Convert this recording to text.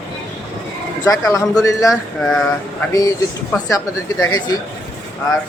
যাক আলহামদুলিল্লাহ, আমি যেটুকু পাচ্ছি আপনাদেরকে দেখাইছি। আর